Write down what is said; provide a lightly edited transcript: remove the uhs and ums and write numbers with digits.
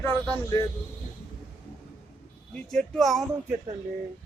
అడగటానికి లేదు. ఈ చెట్టు ఆముదం చెట్టు అండి.